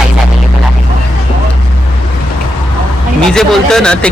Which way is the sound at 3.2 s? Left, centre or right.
Centre.